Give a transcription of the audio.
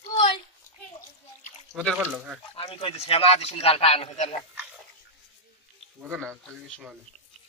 ওদের করলো। হ্যাঁ, আমি কই যে শ্যামা দিছেন জালটা আন হইতাম না। বোঝো না, সময়।